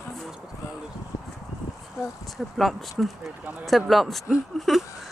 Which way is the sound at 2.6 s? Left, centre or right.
Centre.